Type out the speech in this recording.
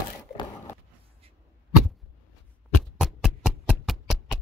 (no speech)